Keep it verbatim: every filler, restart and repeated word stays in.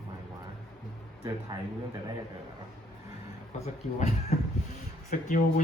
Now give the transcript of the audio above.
ไม่วะ เจอไทยกูตั้งแต่แรกเลยเหรอ เพราะ skill มัน skill กู